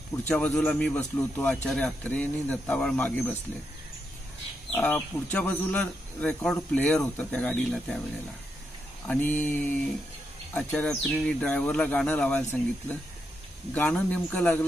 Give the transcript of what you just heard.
पुढच्या बाजूला मी बसलो होतो, आचार्य अत्रे आणि दत्ता बाळ मागे बसले. पुढच्या बाजूला रेकॉर्ड प्लेयर होता त्या गाडीला त्यावेळेला, आणि आचार्य अत्रेंनी ड्रायव्हरला गाणं लावायला सांगितलं. गाणं नेमकं लागलं.